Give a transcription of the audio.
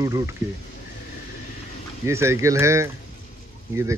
उठ उठ के। ये साइकिल है, ये देखो।